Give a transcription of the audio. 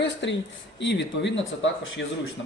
Пристрій, і відповідно це також є зручно.